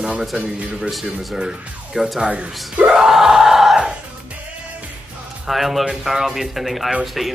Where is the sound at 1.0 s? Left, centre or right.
Centre.